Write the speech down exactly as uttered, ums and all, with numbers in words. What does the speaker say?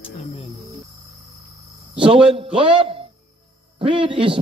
Amen. So when God breathed His